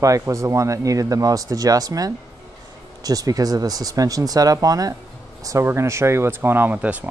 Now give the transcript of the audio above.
Bike was the one that needed the most adjustment just because of the suspension setup on it. So we're going to show you what's going on with this one.